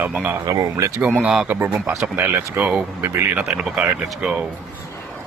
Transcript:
Mga kabrum, let's go mga kabrum, pasok na tayo, let's go. Bibili na tayo ng pagkain, let's go.